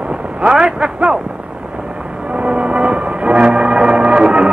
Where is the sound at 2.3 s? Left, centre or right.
Right.